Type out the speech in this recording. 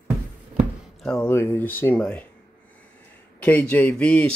Hallelujah. You see my KJV.